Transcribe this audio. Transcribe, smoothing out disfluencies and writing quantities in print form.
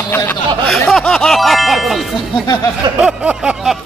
もらえると思う。